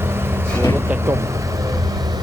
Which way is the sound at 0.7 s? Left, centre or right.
Right.